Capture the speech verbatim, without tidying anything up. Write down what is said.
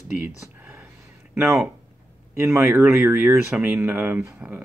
Deeds. Now, in my earlier years, I mean, um,